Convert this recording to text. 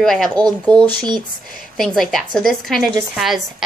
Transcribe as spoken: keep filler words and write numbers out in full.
I have old goal sheets, things like that. So this kind of just has